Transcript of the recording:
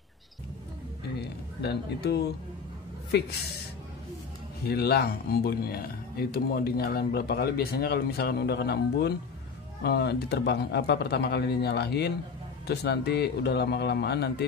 Iya, dan itu fix hilang embunnya. Itu mau dinyalain berapa kali, biasanya kalau misalkan udah kena embun, diterbang apa pertama kali dinyalahin, terus nanti udah lama kelamaan nanti.